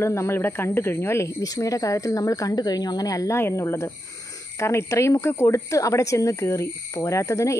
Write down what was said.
നമ്മളിവിടെ കണ്ടു കഴിഞ്ഞു അല്ലേ? വിസ്മയുടെ കാര്യത്തിൽ നമ്മൾ കണ്ടു കഴിഞ്ഞു അങ്ങനെ അല്ല എന്നുള്ളത്. കാരണം ഇത്രയുമൊക്കെ കൊടുത്ത് അവിടെ ചെന്ന് കയറി, പോരാത്തതിന്.